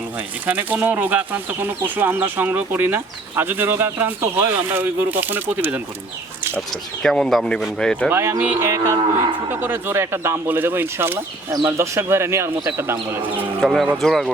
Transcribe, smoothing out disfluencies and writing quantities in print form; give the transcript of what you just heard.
ভাই, এখানে কোনো রোগাক্রান্ত কোনো পশু আমরা সংগ্রহ করি না, আর যদি রোগাক্রান্ত হয় আমরা ওই গরু কখনো প্রতিবেদন করি না। আচ্ছা আচ্ছা, কেমন দাম নেবেন ভাই এটা? ভাই আমি 1 আর 2 ছোট করে জোরে একটা দাম বলে দেবো ইনশাল্লাহ, মানে দর্শক ভাইরা নেওয়ার মতো একটা দাম বলে দেবো। চলেন আমরা জোড়া।